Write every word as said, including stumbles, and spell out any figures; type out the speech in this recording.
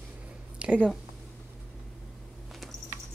Okay, go.